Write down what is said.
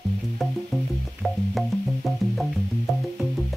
(no speech)